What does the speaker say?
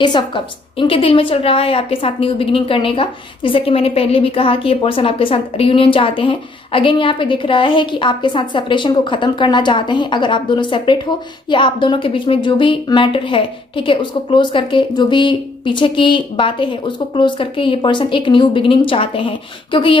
Ace of cups, इनके दिल में चल रहा है आपके साथ न्यू बिगिनिंग करने का। जैसा कि मैंने पहले भी कहा कि ये पर्सन आपके साथ रियूनियन चाहते हैं। अगेन यहाँ पे दिख रहा है कि आपके साथ सेपरेशन को खत्म करना चाहते हैं। अगर आप दोनों सेपरेट हो या आप दोनों के बीच में जो भी मैटर है, ठीक है, उसको क्लोज करके, जो भी पीछे की बातें हैं उसको क्लोज करके ये पर्सन एक न्यू बिगिनिंग चाहते हैं, क्योंकि ये